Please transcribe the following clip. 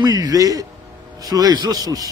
Rive sou rezo sosyo.